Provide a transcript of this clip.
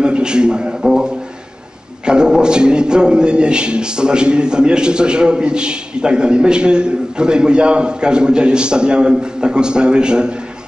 1 Maja, bo kadłubowcy mieli trumny nieść, stolarze mieli tam jeszcze coś robić i tak dalej. Myśmy tutaj, bo ja w każdym razie stawiałem taką sprawę, że